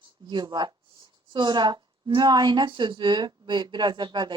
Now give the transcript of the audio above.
Y var. Sonra müayinə sözü biraz əvvəl də.